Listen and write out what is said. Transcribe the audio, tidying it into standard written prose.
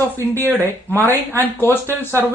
Of ഇന്ത്യയുടെ marine and coastal survey.